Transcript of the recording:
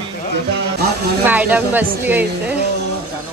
Madam बसली आहे इथे.